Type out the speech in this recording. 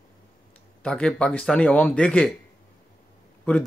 ताकि पाकिस्तानी अवाम देखे पूरी।